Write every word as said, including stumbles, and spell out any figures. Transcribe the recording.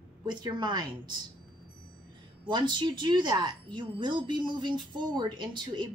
with your mind. Once you do that, you will be moving forward into a